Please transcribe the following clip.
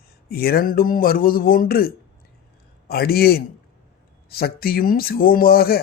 இரண்டும் வருவது போன்று அடியேன் சக்தியும் சிவமுமாக.